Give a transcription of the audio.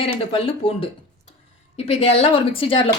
2 பல்லு பூண்டு. இப்போ இதெல்லாம் ஒரு மிக்சி ஜாரில்.